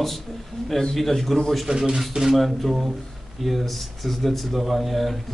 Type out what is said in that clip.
Jak widać, grubość tego instrumentu jest zdecydowanie